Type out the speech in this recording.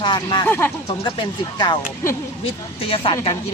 ลาดมาก ผมก็เป็นศิษย์เก่า วิทยาศาสตร์การกี